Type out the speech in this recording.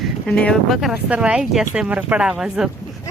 અને હવે બકરા સરવા આવી ગયા છે અમારા પડાવમાં જો.